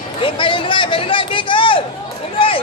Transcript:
บิ๊กไปเรื่อยๆ ไปเรื่อยๆ บิ๊ก เออ เรื่อยๆ